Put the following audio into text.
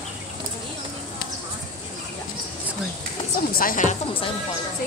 都唔使係啦，都唔使咁貴。